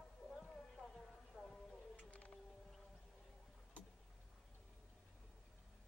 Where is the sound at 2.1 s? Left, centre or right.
Left.